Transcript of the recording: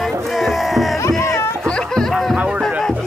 I ordered a.